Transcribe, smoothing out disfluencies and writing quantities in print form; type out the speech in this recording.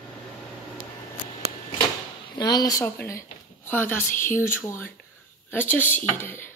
Now let's open it. Wow, that's a huge one. Let's just eat it.